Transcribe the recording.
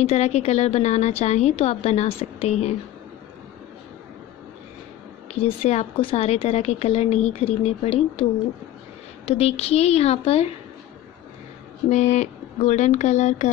तरह के कलर बनाना चाहें तो आप बना सकते हैं, कि जिससे आपको सारे तरह के कलर नहीं खरीदने पड़े। तो देखिए यहाँ पर मैं गोल्डन कलर कर।